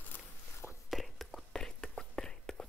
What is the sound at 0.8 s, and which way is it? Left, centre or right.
Whispering, centre.